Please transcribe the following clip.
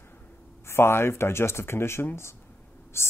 5 digestive conditions.